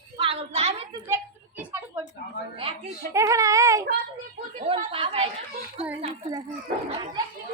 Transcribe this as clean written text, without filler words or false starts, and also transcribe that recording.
পাগল, আমি তো দেখছি কি শাড়ি পরছি। এখানে এই।